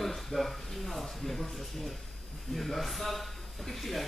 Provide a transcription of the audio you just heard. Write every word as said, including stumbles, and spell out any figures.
Да. Не надо. Не хочешь? Нет, да? Да. Только.